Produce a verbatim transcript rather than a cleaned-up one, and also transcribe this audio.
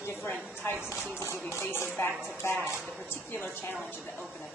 Different types of teams that you'll be facing back to back, the particular challenge of the open.